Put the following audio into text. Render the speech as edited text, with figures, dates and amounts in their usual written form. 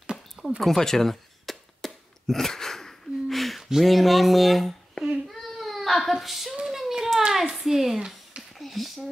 Cum face Irina? Măi, măi, măi. A căpșună miroase.